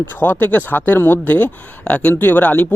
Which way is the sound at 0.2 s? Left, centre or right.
Left.